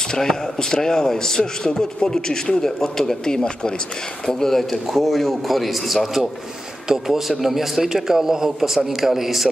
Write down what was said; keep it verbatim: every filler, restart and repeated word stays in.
Ustrajavaj sve što god podučiš ljude, od toga ti imaš korist. Pogledajte koju korist. Zato to posebno mjesto i čeka Allahovog poslanika alejhi.